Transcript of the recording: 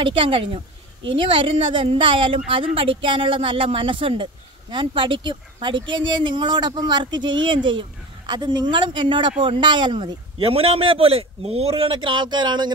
പഠിക്കാൻ കഴിഞ്ഞു. ഇനി വരുന്നത് എന്തായാലും അതും പഠിക്കാനുള്ള നല്ല മനസ്സുണ്ട്. ഞാൻ പഠിക്കും, പഠിക്കുകയും ചെയ്യും, നിങ്ങളോടൊപ്പം വർക്ക് ചെയ്യുകയും ചെയ്യും. അത് നിങ്ങളും എന്നോടൊപ്പം ഉണ്ടായാൽ മതി. യമുനാമ്മയെ പോലെ നൂറുകണക്കിന് ആൾക്കാരാണ്.